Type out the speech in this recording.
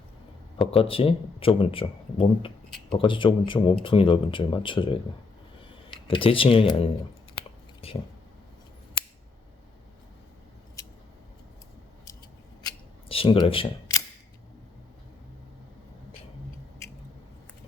바깥이 좁은 쪽, 바깥이 좁은 쪽, 몸통이 넓은 쪽에 맞춰줘야 돼. 그러니까 대칭형이 아니네요. 이렇게. Single action.